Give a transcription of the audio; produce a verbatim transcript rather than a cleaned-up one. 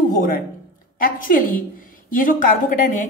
हो रहा है। एक्चुअली ये जो कार्बोकेटायन है।